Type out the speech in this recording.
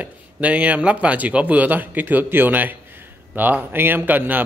Nên anh em lắp vào chỉ có vừa thôi, kích thước chiều này. Đó, anh em cần.